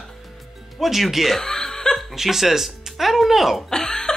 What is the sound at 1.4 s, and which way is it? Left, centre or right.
Music, centre.